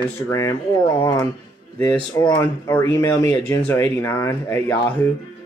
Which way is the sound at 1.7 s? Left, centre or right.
Centre.